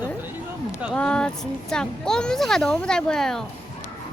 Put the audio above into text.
와, 진짜 꼼수가 너무 잘 보여요.